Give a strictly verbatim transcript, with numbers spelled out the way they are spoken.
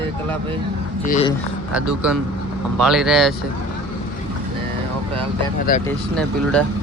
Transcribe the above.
કલાભાઈ જે આ દુકાન સંભાળી રહ્યા છે ને આપણે હાલ બેઠા હતા ટેસ્ટને પીલુડા.